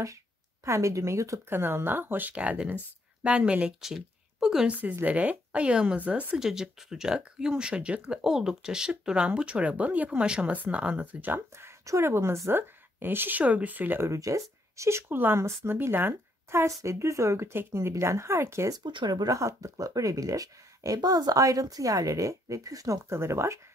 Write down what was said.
Pembe Düğme YouTube kanalına hoş geldiniz. Ben Melek Çil. Bugün sizlere ayağımızı sıcacık tutacak, yumuşacık ve oldukça şık duran bu çorabın yapım aşamasını anlatacağım. Çorabımızı şiş örgüsüyle öreceğiz. Şiş kullanmasını bilen, ters ve düz örgü tekniğini bilen herkes bu çorabı rahatlıkla örebilir. Bazı ayrıntı yerleri ve püf noktaları var.